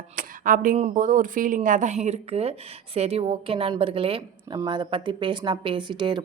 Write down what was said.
அப்படிங்கும்போது ஒரு ஃபீலிங்காக தான் இருக்குது. சரி, ஓகே நண்பர்களே, நம்ம அதை பற்றி பேசினா பேசிகிட்டே இருப்போம்.